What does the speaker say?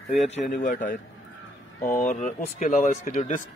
Rare change हुआ है tyre. और उसके अलावा इसके जो डिस्क।